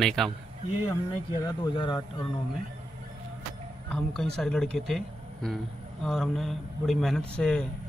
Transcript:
नहीं काम। ये हमने किया था 2008 और 9 में। हम कई सारे लड़के थे और हमने बड़ी मेहनत से।